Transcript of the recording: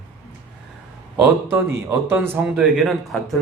어떤 성도에게는 같은